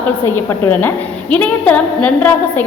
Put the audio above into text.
செய்யப்பட்டுள்ளன. இணையதளம் நன்றாக.